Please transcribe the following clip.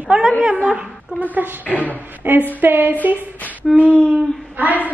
Hola, mi amor, ¿cómo estás? Sí, mi... Ay,